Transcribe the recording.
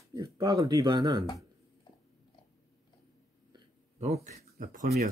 Il parle du banane. Donc, la première.